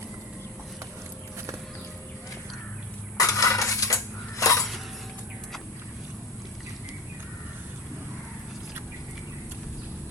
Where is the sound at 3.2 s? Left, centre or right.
Left.